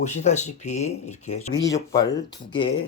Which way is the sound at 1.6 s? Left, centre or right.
Centre.